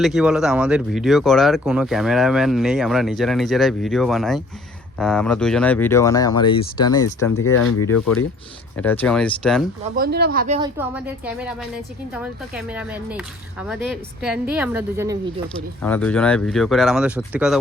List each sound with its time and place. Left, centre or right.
0.0 s speech: centre
7.6 s speech: left
8.7 s speech: centre
9.9 s speech: right
10.8 s speech: centre
15.8 s speech: centre